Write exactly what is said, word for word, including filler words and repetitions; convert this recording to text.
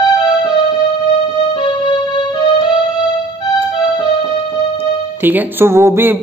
ठीक है। सो वो भी।